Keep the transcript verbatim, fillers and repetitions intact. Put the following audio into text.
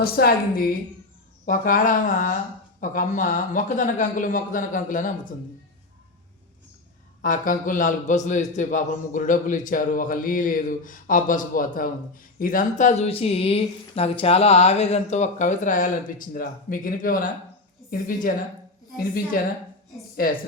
Bus ఆగింది. ఒక ఆడామ, ఒక అమ్మ మొక్కజొన్న కంకులు మొక్కజొన్న కంకులు అని అమ్ముతుంది. ఆ కంకులు నాలుగు బస్సులు ఇస్తే పాపం ముగ్గురు డబ్బులు ఇచ్చారు, ఒక లేదు, ఆ బస్సు పోతా ఉంది. ఇదంతా చూసి నాకు చాలా ఆవేదనతో ఒక కవిత రాయాలనిపించిందిరా. మీకు వినిపించనా? వినిపించానా? వినిపించానా? ఎస్.